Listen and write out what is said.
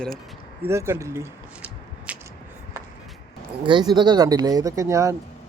ഇതൊക്കെ കണ്ടില്ലേ ഗൈസ്? ഇതൊക്കെ കണ്ടില്ലേ? ഇതൊക്കെ ഞാൻ